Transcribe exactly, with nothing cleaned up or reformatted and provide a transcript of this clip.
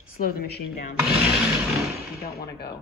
Slow the machine down. You don't wanna go.